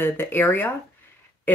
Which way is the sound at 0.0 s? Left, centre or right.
Left.